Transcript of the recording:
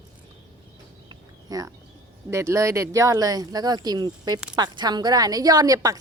เนี่ย เด็ดเลยเด็ดยอดเลย แล้วก็กิ่งไปปักชำก็ได้นะยอดเนี่ยปัก